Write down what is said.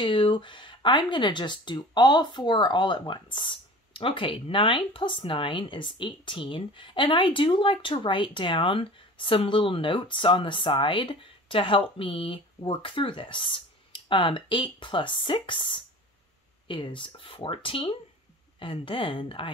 I'm going to just do all four all at once. Okay, 9 plus 9 is 18. And I do like to write down some little notes on the side to help me work through this. 8 plus 6 is 14. And then I